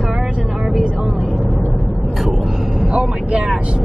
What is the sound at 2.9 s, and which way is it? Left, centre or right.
Speech, right.